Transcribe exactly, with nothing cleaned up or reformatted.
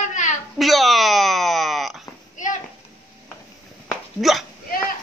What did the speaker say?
Ya. Ya.